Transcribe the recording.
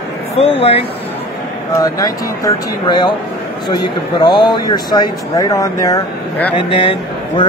Full length 1913 rail, so you can put all your sights right on there, and then